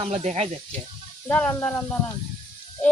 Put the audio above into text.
আমরা দেখাই যাচ্ছে। দাঁড়ান দাঁড়ান দাঁড়ান।